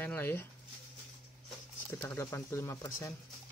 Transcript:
Lah ya, sekitar 85%.